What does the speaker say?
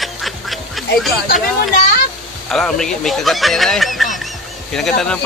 Eh, di tabi mo na. Ala, may kagat na yan eh. Kinagatan ng